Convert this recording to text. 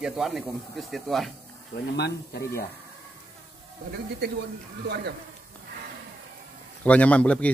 Dia tuan ni kom, setia tuan. Kalau nyaman cari dia. Ada kita tuan tuan ke? Kalau nyaman boleh pergi.